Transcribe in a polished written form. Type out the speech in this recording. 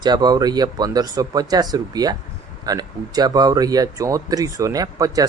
નીચા ભાવ રહ્યા 1550 રૂપિયા અને ઊંચા ભાવ રહ્યા 3450.